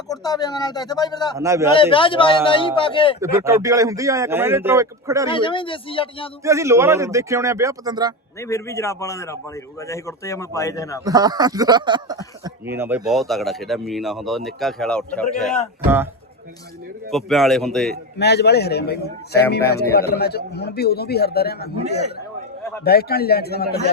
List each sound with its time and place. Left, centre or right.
0.1 s speech: centre
1.4 s speech: centre
1.7 s a man's voice: centre
3.2 s speech: centre
5.3 s a man's voice: centre
6.4 s speech: centre
8.4 s speech: centre
11.0 s speech: centre
17.1 s speech: centre
18.2 s a man's voice: left
22.8 s a man's voice: left